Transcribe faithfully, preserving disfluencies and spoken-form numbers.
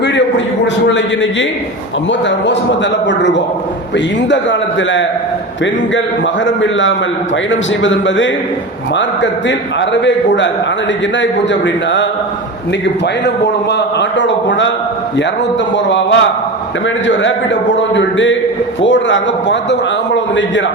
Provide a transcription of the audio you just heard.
Video பிடிக்கக்கூடிய சூழ்நிலைக்கு இன்னைக்கு அம்மா மோசமா தள்ளப்பட்டிருக்கோம். இப்ப இந்த காலத்துல பெண்கள் மகரம் இல்லாமல் பயணம் செய்வது என்பது மார்க்கத்தில் அறவே கூடாது. ஆனா இன்னைக்கு என்ன ஆகி போச்சு அப்படின்னா, இன்னைக்கு பயணம் போகணுமா, ஆட்டோல போனா இருநூத்தம்பது ரூபாவா, நம்ம என்ன ரேபிட்டோ போடுவோம்னு சொல்லிட்டு போடுறாங்க. பார்த்தா ஒரு ஆம்பளை வந்து நிற்கிறான்.